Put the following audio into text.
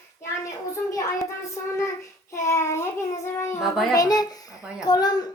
Yani uzun bir aradan sonra hepinize merhaba. Babaya Beni babaya. Kolum.